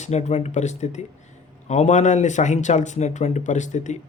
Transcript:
పరిస్థితి, అవమానాల్ని సహించాల్సినటువంటి పరిస్థితి.